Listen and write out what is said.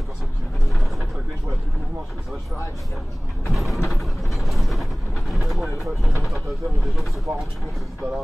Personne qui bouge, dès que je vois plus de mouvement, je fais ça, je fais ah, Vraiment, il y a des fois, je fais des retardataires ou des gens qui ne se sont pas rendus compte qu'ils étaient là.